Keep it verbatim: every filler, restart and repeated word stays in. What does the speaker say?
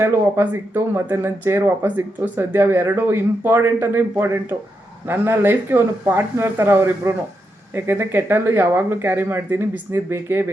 ವಾಪಸ್ ಸಿಕ್ತು ಮತ್ತು ನನ್ನ ಚೇರ್ ವಾಪಸ್ ಸಿಕ್ತು. ಸದ್ಯ ಅವೆರಡು ಇಂಪಾರ್ಟೆಂಟ್ ಅಂದರೆ ಇಂಪಾರ್ಟೆಂಟು, ನನ್ನ ಲೈಫ್ಗೆ ಒಂದು ಪಾರ್ಟ್ನರ್ ಥರ ಅವರಿಬ್ರು. ಯಾಕೆಂದರೆ ಕೆಟಲ್ಲು ಯಾವಾಗಲೂ ಕ್ಯಾರಿ ಮಾಡ್ತೀನಿ, ಬಿಸಿನೀರು ಬೇಕೇ ಬೇಕು.